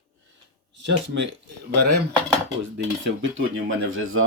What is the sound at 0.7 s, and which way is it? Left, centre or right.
Speech, right.